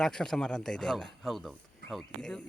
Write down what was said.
ರಾಕ್ಷಸ ಮರ ಅಂತ ಇದೆ ಅಲ್ಲ? ಹೌದು ಹೌದು ಹೌದು, ಇದು.